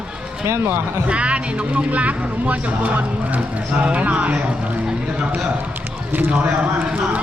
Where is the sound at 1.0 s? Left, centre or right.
Right.